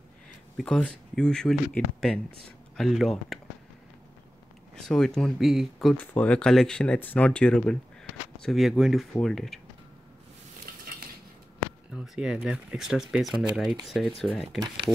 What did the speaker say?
because usually it bends a lot, so it won't be good for a collection. It's not durable. So we are going to fold it. Now see, I left extra space on the right side so I can fold.